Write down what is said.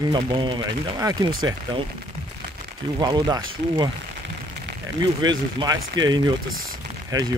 Clima bom, velho. Ainda mais aqui no sertão, que o valor da chuva é 1000 vezes mais que aí em outras regiões.